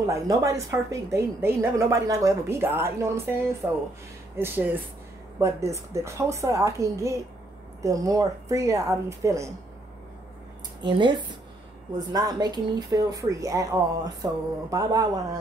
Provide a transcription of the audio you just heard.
Like, nobody's perfect. They never, nobody not gonna ever be God. You know what I'm saying? So it's just, but this, the closer I can get, the more freer I be feeling. And this was not making me feel free at all. So bye bye wine.